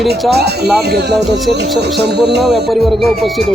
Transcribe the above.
चा लाभ घेतला होता. तसेच संपूर्ण व्यापारी वर्ग उपस्थित होता.